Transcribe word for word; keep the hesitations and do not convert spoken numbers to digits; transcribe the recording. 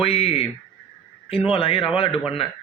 போய் இன்வால்வ் ஆகி ரவா லட்டு பண்ணேன்.